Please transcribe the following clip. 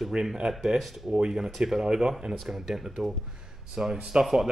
The rim at best, or you're going to tip it over and it's going to dent the door. So stuff like that.